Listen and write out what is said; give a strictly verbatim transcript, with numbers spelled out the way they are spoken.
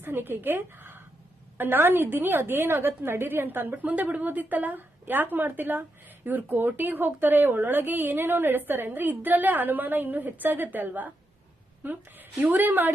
ತನಿಖೆಗೆ ನಾನಿದ್ದೀನಿ, ಅದೇನಾಗತ್ ನಡೀರಿ ಅಂತ ಅನ್ಬಿಟ್ಟು ಮುಂದೆ ಬಿಡ್ಬೋದಿತ್ತಲ್ಲ, ಯಾಕೆ ಮಾಡ್ತಿಲ್ಲ? ಇವ್ರು ಕೋರ್ಟಿಗೆ ಹೋಗ್ತಾರೆ, ಒಳೊಳಗೆ ಏನೇನೋ ನಡೆಸ್ತಾರೆ ಅಂದ್ರೆ ಇದ್ರಲ್ಲೇ ಅನುಮಾನ ಇನ್ನೂ ಹೆಚ್ಚಾಗತ್ತೆ ಅಲ್ವಾ? ಹ್ಮ್ ಇವರೇ ಮಾಡಿ.